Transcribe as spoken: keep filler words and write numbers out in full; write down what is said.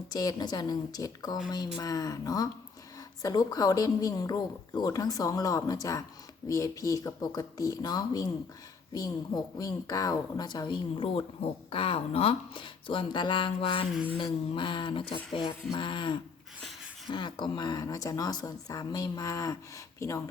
เจ็ดเนาะจ้ะหนึ่งเจ็ดก็ไม่มาเนาะ สรุปเขาเด่นวิ่งรูปรูดทั้งสองรอบเนาะจ้ะ วี ไอ พี กับปกติเนาะวิ่งวิ่งหกวิ่งเก้าเนาะจะวิ่งรูดหก เก้าเนาะส่วนตารางวันหนึ่งมาเนาะจะแปดมา ห้าก็มาเนาะจะเนาะส่วนสามไม่มา พี่น้อง